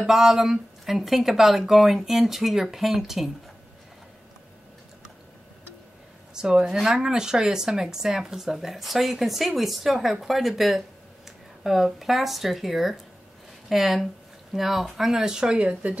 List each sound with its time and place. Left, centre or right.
0.0 s speech: centre
6.3 s speech: centre